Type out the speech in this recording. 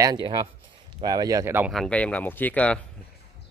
Anh chị ha. Và bây giờ thì đồng hành với em là một chiếc.